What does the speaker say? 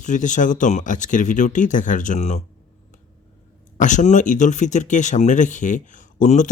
স্টুডিওতে স্বাগতম আজকের ভিডিওটি দেখার জন্য। আসন্ন ঈদ উল ফিতরকে সামনে রেখে উন্নত।